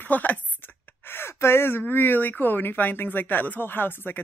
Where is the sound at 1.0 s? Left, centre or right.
Left.